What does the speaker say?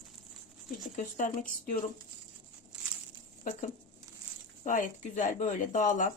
Bir de göstermek istiyorum. Bakın gayet güzel böyle dağılan.